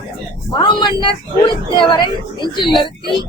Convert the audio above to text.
மாமன்னர் பூலித்தேவரை நெஞ்சில் நிறுத்தி.